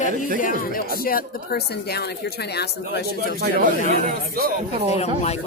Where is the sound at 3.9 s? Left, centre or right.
Right.